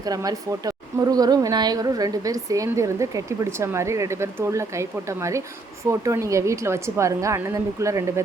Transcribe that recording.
இருக்கிற மாதிரி ஃபோட்டோ, முருகரும் விநாயகரும் ரெண்டு பேர் சேர்ந்து இருந்து கட்டி பிடிச்ச மாதிரி, ரெண்டு பேர் தோளில் கை போட்ட மாதிரி ஃபோட்டோ நீங்கள் வீட்டில் வச்சு பாருங்கள். அண்ணன் தம்பிக்குள்ளே ரெண்டு பேர்.